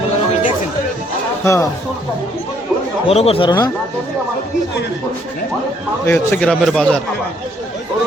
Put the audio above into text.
হ্যাঁ, বড় করছে আরো না। এই হচ্ছে গ্রামের বাজার।